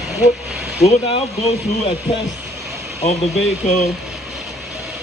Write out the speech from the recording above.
We will now go through a test of the vehicle.